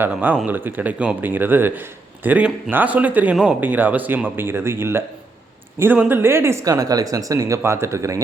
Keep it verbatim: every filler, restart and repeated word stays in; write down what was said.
தாராளமாக உங்களுக்கு கிடைக்கும் அப்படிங்கிறது தெரியும். நான் சொல்லி தெரியணும் அப்படிங்கிற அவசியம் அப்படிங்கிறது இல்லை. இது வந்து லேடிஸ்க்கான கலெக்ஷன்ஸை நீங்கள் பார்த்துட்டு இருக்கிறீங்க.